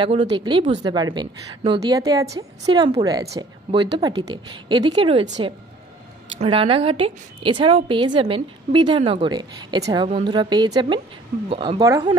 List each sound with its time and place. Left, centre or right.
0.0 s a woman's voice: right
6.4 s a woman's voice: right